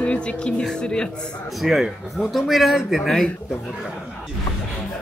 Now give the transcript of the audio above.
数字気にするやつ。違うよ。求められてないと思ったから。